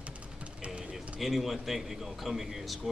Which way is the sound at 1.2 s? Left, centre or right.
Centre.